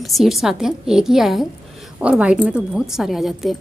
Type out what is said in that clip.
Seeds आते हैं, एक ही आया है, और वाइट में तो बहुत सारे आ जाते हैं।